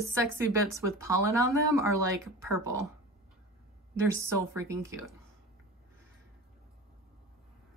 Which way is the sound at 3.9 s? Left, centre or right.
Centre.